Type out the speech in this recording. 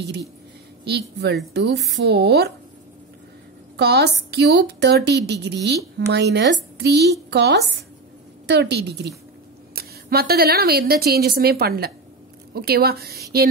Degree equal to 4 cos cube 30 degree minus 3 cos 30 degree. மத்ததெல்லாம் நம்ம எந்த சேஞ்சஸுமே பண்ணல, ஓகேவா?